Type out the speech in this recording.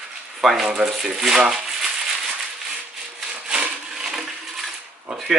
Fajną wersję piwa. Otwieram.